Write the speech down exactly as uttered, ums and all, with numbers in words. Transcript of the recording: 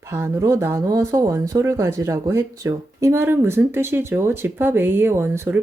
반으로 나누어서 원소를 가지라고 했죠. 이 말은 무슨 뜻이죠? 집합 A의 원소를